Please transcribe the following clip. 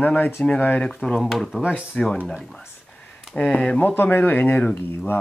71メガエレクトロンボルトが必要になります。求めるエネルギーは